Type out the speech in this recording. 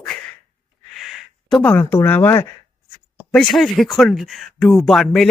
ต้องบอกตรงๆนะว่า ไม่ใช่เป็นคนดูบอลไม่